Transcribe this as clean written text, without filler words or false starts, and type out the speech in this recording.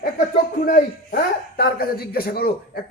একটা চক্ষু নাই, হ্যাঁ, তার কাছে জিজ্ঞাসা করো।